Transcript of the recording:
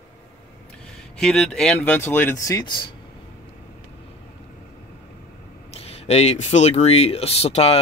Heated and ventilated seats. A filigree style